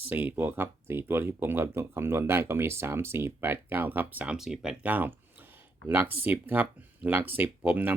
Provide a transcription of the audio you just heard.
4 ตัวครับ 4 ตัวที่ผมคำนวณได้ก็มี 3 4 8 9 ครับ 3 4 8 9 หลัก 10 ครับ หลัก 10 ผมนำ